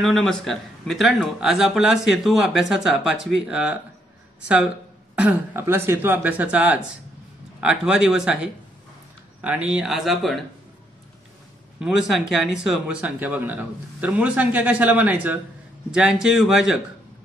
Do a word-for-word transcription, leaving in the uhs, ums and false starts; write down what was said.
नमस्कार मित्रांनो, आज आपला सेतू अभ्यासाचा पाचवी सा आपला सेतू अभ्यासाचा आज आठवा दिवस आहे आणि आज आपण मूळ संख्या आणि सहमूळ संख्या बघणार आहोत. तर मूळ संख्या कशाला म्हणायचं? ज्यांचे विभाजक.